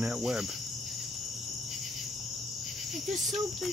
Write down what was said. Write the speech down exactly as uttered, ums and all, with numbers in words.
That web. Like, they're so big.